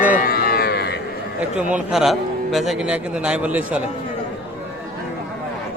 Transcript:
একটু মন খারাপ, বেচা কিনা কিন্তু নাই বললেই চলে।